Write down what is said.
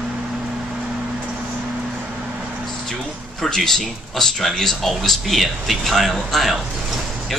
Still producing Australia's oldest beer, the Pale Ale.